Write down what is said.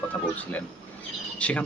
কথা বলছিলেন। সেখান।